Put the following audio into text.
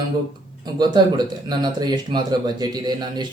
ನಮಗೂ ಗೊತ್ತಾಗ್ಬಿಡುತ್ತೆ, ನನ್ನ ಹತ್ರ ಎಷ್ಟು ಮಾತ್ರ ಬಜೆಟ್ ಇದೆ, ನಾನು ಎಷ್ಟು.